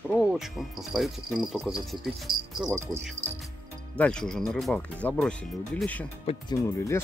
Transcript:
Проволочку. Остается к нему только зацепить колокольчик. Дальше уже на рыбалке забросили удилище, подтянули леску.